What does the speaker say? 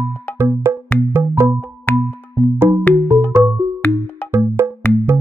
(no speech)